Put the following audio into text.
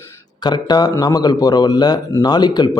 கரெக்டாக நாமக்கல் போகிற வழியில் நாளிக்கல்.